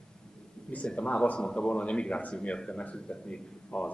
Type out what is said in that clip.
Miszerint a MÁV azt mondta volna, hogy a migráció miatt kell megszüntetni az